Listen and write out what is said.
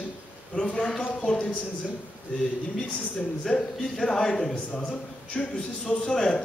Prefrontal korteksinizin limbik sisteminize bir kere hayır demesi lazım. Çünkü siz sosyal hayatta